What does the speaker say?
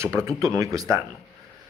Soprattutto noi quest'anno.